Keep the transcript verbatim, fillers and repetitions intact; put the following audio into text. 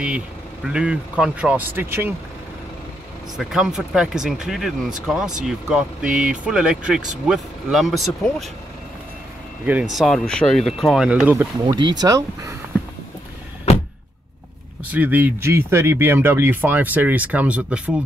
The blue contrast stitching. So the comfort pack is included in this car, so you've got the full electrics with lumbar support. We get inside, we'll show you the car in a little bit more detail. Obviously the G thirty B M W five Series comes with the full